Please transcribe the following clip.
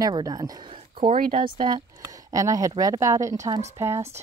Never done. Corey does that, and I had read about it in times past.